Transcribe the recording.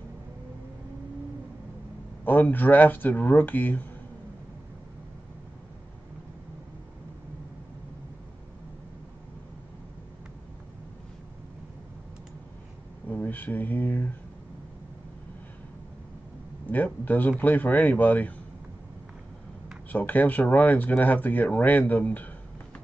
Undrafted rookie. Let me see here. Yep, doesn't play for anybody. So Cam Ryan's going to have to get randomed.